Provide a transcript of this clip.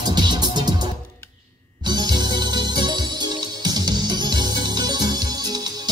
(no speech)